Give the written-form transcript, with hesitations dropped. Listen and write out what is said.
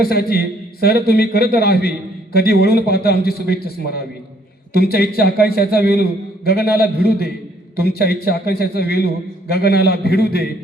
संघर्षाची sir तुम्ही करत राहावी, कधी वळून पाहता आमची शुभेच्छा स्मरावी. तुमच्या इच्छा आकांक्षाचा वेलू गगनाला भिडू दे, तुमच्या इच्छा आकांक्षाचा वेलू गगनाला भिडू दे.